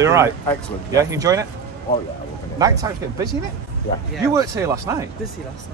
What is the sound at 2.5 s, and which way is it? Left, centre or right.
Speech, centre.